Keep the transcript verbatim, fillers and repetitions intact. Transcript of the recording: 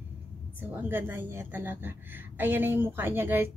So, ang ganda niya talaga. Ayan na yung mukha niya, guys.